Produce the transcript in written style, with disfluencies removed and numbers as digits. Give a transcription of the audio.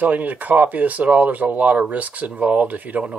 Telling you to copy this at all. There's a lot of risks involved if you don't know.